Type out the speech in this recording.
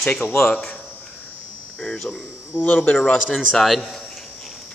Take a look. There's a little bit of rust inside.